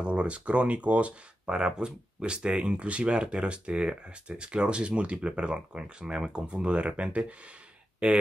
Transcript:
Dolores crónicos, para pues, inclusive esclerosis múltiple, perdón, me confundo de repente.